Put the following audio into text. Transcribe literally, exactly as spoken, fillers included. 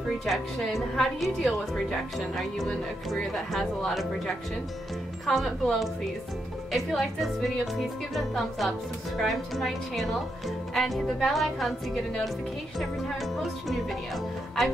Rejection. How do you deal with rejection? Are you in a career that has a lot of rejection? Comment below, please. If you like this video, please give it a thumbs up, subscribe to my channel, and hit the bell icon so you get a notification every time I post a new video. I